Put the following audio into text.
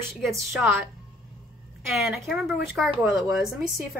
She gets shot, and I can't remember which gargoyle it was. Let me see if I